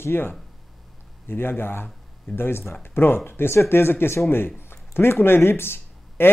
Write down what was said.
Aqui, ó, ele agarra, ele dá um snap. Pronto, tenho certeza que esse é o meio. Clico na elipse,